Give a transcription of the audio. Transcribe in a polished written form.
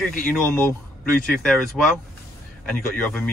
You get your normal Bluetooth there as well, and you've got your other